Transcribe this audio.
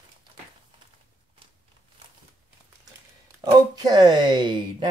Okay,